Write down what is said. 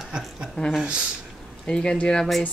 Are you going to do it all by yourself?